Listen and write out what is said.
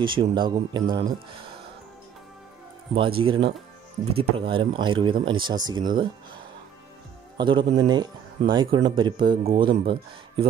ഉണ്ടാകും എന്നാണ് വാജീകരണ വിധിപ്രകാരം ആയുർവേദം അനുശാസിക്കുന്നത്. അതോടൊപ്പം തന്നെ നായ്ക്കുരണപ്പരിപ്പ്, ഗോതമ്പ് ഇവ.